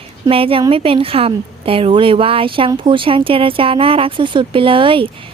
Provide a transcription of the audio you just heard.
แม้ยังไม่เป็นคำ แต่รู้เลยว่าช่างพูดช่างเจรจาน่ารักสุดๆไปเลย